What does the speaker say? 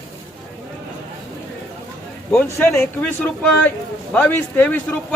221 रुपये, 22, 23 रुपये.